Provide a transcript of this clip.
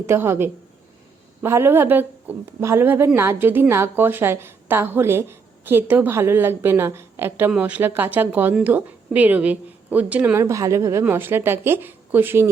হবে। ভালোভাবে ভালোভাবে যদি না কষায় তাহলে খেতেও ভালো লাগবে না, একটা মশলা কাঁচা গন্ধ বেরোবে। ওর জন্য আমার ভালোভাবে মশলাটাকে কষিয়ে।